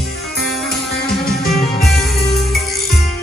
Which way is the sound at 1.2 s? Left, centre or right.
Left.